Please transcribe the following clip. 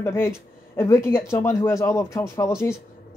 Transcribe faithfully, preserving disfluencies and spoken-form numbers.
The page. If we can get someone who has all of Trump's policies,